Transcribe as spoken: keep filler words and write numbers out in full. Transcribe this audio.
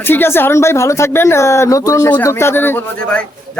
ঠিক আছে হারুন ভাই, ভালো থাকবেন। আহ, নতুন উদ্যোক্তাদের বলবো যে ভাই।